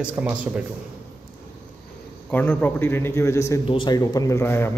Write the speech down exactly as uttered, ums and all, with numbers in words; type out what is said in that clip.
इसका master bedroom. Corner property रहने की वजह से दो साइड ओपन मिल रहा है हमें।